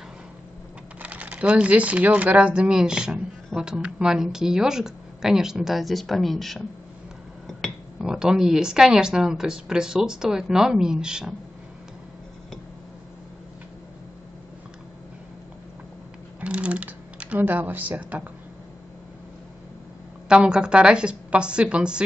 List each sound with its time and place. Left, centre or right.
1.0 s speech: centre
8.0 s speech: centre
16.3 s typing: centre
20.2 s speech: centre